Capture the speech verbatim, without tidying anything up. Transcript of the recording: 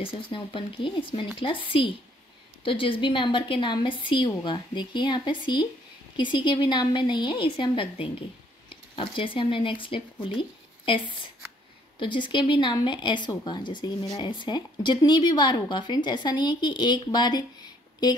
जैसे उसने ओपन की, इसमें निकला सी, तो जिस भी मेंबर के नाम में सी होगा, देखिए यहाँ पे सी किसी के भी नाम में नहीं है, इसे हम रख देंगे। अब जैसे हमने नेक्स्ट स्लिप खोली एस, तो जिसके भी नाम में एस होगा, जैसे ये मेरा एस है, जितनी भी बार होगा फ्रेंड्स, ऐसा नहीं है कि एक बार एक।